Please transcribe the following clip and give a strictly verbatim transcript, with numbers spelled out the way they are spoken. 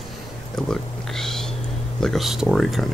It looks like a story kind of.